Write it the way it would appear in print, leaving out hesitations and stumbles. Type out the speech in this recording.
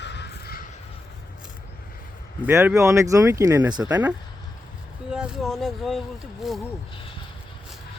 BRB অনেক জমি কিনে এনেছে, তাই না? পেঁয়াজ অনেক জমি বলতে বহু।